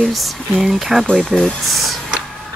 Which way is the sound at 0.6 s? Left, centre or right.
Centre.